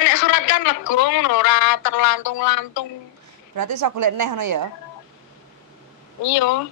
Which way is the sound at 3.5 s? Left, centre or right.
Right.